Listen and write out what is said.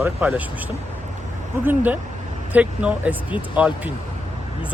Olarak paylaşmıştım. Bugün de Tekno Esprit Alpine.